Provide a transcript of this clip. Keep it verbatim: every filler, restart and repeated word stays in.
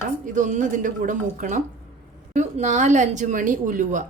ഇതൊന്ന് ഇതിന്റെ കൂടെ മൂക്കണം. ഒരു നാലഞ്ച് മണി ഉലുവ.